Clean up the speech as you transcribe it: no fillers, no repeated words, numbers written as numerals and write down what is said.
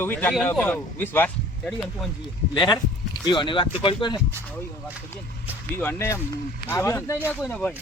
વિચાર વિશ્વાસ. રેડી અને ફોન જઈએ. લે હેડ, બીવાની વાત તો કરવી પડે. હવે વાત કરીએ ને. બીવાને એમ. આવવાનું જ નહીં લે કોઈને ભાઈ.